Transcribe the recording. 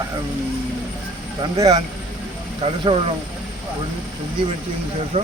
തണ്ടയാൻ കലശവെള്ളം കുന്തി വരുത്തിയതിന് ശേഷം.